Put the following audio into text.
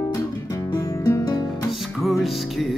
Скользкие.